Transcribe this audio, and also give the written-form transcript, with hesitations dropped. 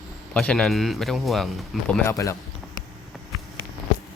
เพราะฉะนั้นไม่ต้องห่วง ผมไม่เอาไปหรอก